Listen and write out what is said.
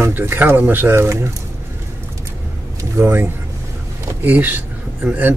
Onto Calimus Avenue, going east and